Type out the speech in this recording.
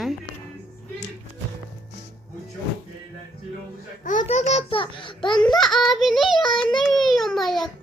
Bu çok eğlenceli olacak. Arkadaşlar, ben de abinin yanına yiyorum.